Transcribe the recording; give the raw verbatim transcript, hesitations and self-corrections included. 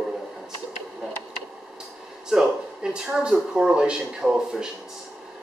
Over that kind of stuff right now. So in terms of correlation coefficients,